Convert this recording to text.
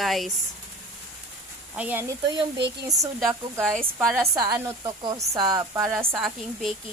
Guys. Ayan, ito yung baking soda ko, guys. Para sa ano to ko, para sa aking baking.